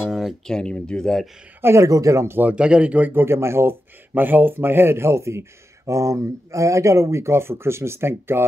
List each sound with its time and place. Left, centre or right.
0.5 s speech: centre
1.6 s speech: right
1.9 s speech: right
2.4 s speech: centre
3.1 s speech: right
4.1 s speech: right